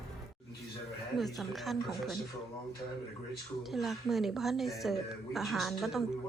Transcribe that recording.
มื้อสำคัญของเพิ่น ที่รักมื้อนี้บ่ทันได้เสิร์ฟอาหารบ่ต้อง